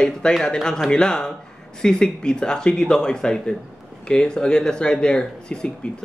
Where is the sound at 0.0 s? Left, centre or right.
Centre.